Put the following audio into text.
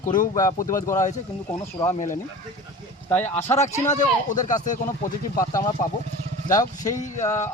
করেও প্রতিবাদ করা হয়েছে, কিন্তু কোনো সুরাহা মেলেনি। তাই আশা রাখছি না যে ওদের কাছ থেকে কোনো পজিটিভ বার্তা আমরা পাবো। যাই হোক, সেই।